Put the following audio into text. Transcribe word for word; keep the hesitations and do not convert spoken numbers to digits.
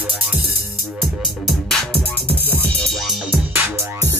(no speech)